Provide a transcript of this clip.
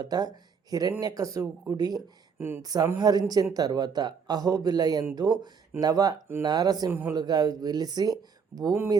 హిరణ్యకశిపుడి సంహరించిన తర్వాత అహోబిలయందు నవ నారసింహులుగా వెలిసి భూమి.